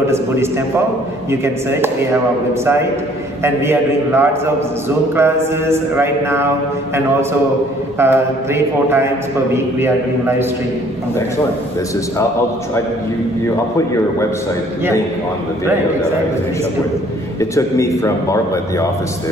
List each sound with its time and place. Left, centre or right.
1.3 s a man's voice: centre
8.0 s a man's voice: centre
17.4 s a man's voice: centre